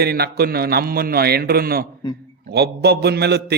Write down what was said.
ನಿನ್ನ ಅಕ್ಕನ್ನು, ನಮ್ಮನ್ನು, ಎಂಡ್ರನ್ನು, ಒಬ್ಬೊಬ್ಬನ ಮೇಲೂ.